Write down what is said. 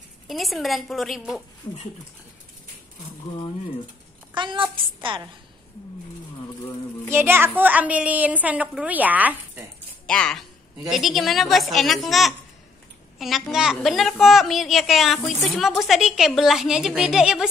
Ini 90.000. Buset, harganya ya. Kan lobster. Harganya belum. Ya udah, aku ambilin sendok dulu ya. Ya. Ini guys, jadi gimana, Bos? Enak nggak? Enak nggak? Bener kok, ya kayak yang aku itu. Cuma Bos tadi kayak belahnya aja beda ya, Bos.